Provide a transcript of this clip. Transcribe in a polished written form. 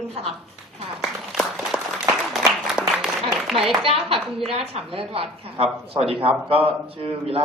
ค่ะ ค่ะ หมายเลข9ค่ะ คุณวิราชฉ่ำเลิศวัฒน์ค่ะ ครับ สวัสดีครับ ก็ชื่อวิรา